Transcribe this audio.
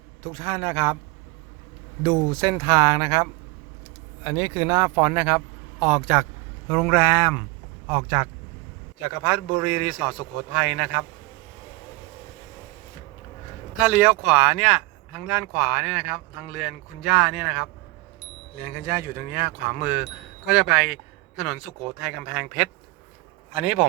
ทุกท่านนะครับ ดูเส้นทางนะครับ อันนี้คือหน้าฟอนต์นะครับ ออกจากโรงแรม ออกจาก จักรพรรดิบุรีรีสอร์ทสุโขทัยนะครับ ถ้าเลี้ยวขวาเนี่ยทางด้านขวาเนี่ยนะครับ ทางเรือนคุณย่าเนี่ยนะครับ เรือนคุณย่าอยู่ตรงนี้ขวามือก็จะไปถนนสุโขทัยกำแพงเพชร อันนี้ผม